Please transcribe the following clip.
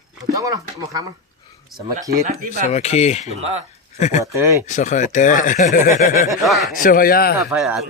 สามัคคี สามัคคี สะกวดเตย สะกวดเตย สะกวดยา